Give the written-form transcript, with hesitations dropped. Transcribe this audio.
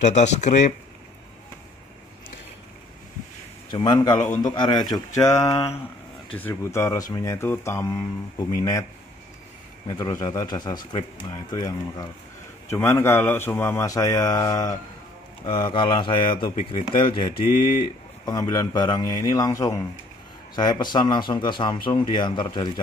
Datascript. Cuman kalau untuk area Jogja, distributor resminya itu TAM, Buminet, Metro Data, Dasascript. Nah, itu yang lokal. Cuman kalau seumpama saya kalau saya tuh big retail, jadi pengambilan barangnya ini langsung saya pesan langsung ke Samsung, diantar dari